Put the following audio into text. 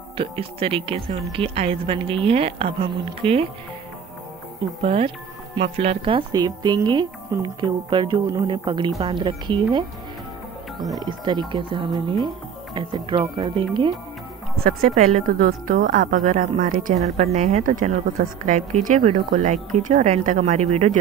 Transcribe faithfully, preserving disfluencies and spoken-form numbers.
तो इस तरीके से उनकी आईज बन गई है। अब हम उनके ऊपर मफलर का शेप देंगे, उनके ऊपर जो उन्होंने पगड़ी बांध रखी है, और इस तरीके से हम इन्हें ऐसे ड्रॉ कर देंगे। सबसे पहले तो दोस्तों, आप अगर हमारे चैनल पर नए हैं तो चैनल को सब्सक्राइब कीजिए, वीडियो को लाइक कीजिए और एंड तक हमारी वीडियो।